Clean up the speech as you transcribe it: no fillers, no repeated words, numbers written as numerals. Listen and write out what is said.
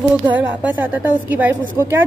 वो घर वापस आता था, उसकी वाइफ उसको क्या